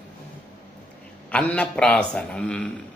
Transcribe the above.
அன்னப்பிராசனம்.